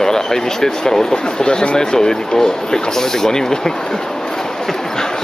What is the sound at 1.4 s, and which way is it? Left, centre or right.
Speech, left.